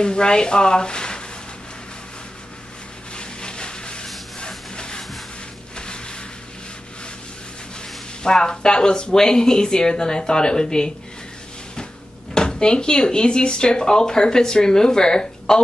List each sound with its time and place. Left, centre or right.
0.0 s speech: left
3.2 s a sound: left
8.2 s speech: centre
12.4 s speech: left